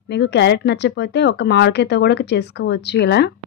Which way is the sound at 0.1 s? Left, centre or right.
Left.